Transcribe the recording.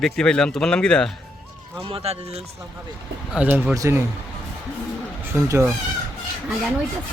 দেখতে পাইলাম, তোমার নাম কিটা? মোহাম্মদ আজিজুল ইসলাম হাবিব। আজান পড়ছে নি, শুনছো? আজান হইতাছে।